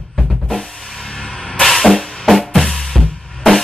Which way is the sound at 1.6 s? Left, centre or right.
Centre.